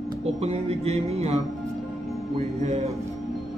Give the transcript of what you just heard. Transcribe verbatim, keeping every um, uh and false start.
Opening the gaming up, we have.